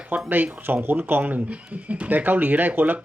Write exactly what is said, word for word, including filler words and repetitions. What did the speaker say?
พอดได้สองคนกองหนึ่ง แต่เกาหลีได้คนละ